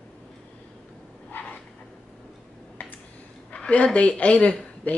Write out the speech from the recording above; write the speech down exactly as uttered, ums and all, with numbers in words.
Yeah, they ate it. They